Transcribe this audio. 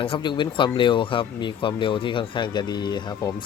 ครับยกเว้นความเร็วครับ มีความเร็วที่ค่อนข้างจะดีครับผม